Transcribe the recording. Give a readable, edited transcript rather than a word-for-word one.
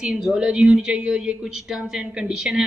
इन zoology होनी चाहिए। और ये कुछ terms and condition है।